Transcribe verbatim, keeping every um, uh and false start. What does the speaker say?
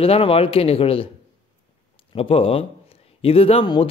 தானே வாழ்க்கை நிகழுது. அப்போது இதுதான் முதல்.